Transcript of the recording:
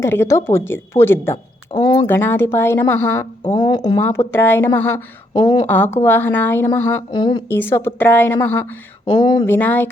గరికతో పూజిద్దాం. ఓం గణాధిపాయ నమః, ఓం ఉమాపుత్రాయ నమః, ఓం ఆకువాహనాయ నమః, ఓం ఈశ్వపుత్రాయ నమః, ఓం వినాయక.